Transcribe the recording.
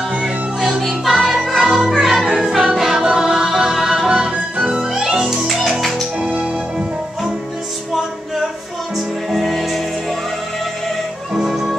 We'll be five for all forever from now on. On this wonderful day.